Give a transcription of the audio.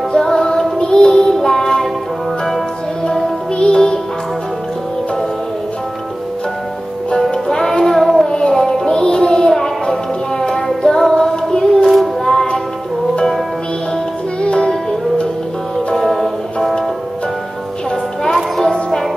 On me like 1, 2, 3, I'll be there. And I know when I need it, I can count on you like 4, 3, 2, you'll be there. 'Cause that's just friends.